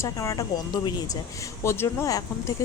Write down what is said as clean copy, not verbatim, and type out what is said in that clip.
কেমন একটা গন্ধ বেরিয়ে যায়। ওর জন্য এখন থেকে।